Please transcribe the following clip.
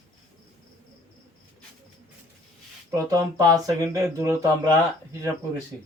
প্রথম 5 সেকেন্ডের দূরত্ব আমরা হিসাব করেছি।